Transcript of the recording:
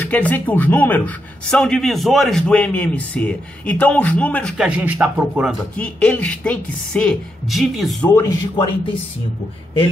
Quer dizer que os números são divisores do MMC. Então, os números que a gente está procurando aqui, eles têm que ser divisores de 45.